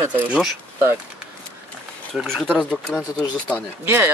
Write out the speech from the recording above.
Już? Już? Tak. To jak już go teraz dokręcę, to już zostanie. Nie,